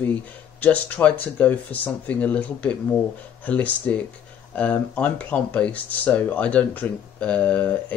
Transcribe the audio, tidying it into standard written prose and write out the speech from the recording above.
Just tried to go for something a little bit more holistic. I'm plant-based, so I don't drink.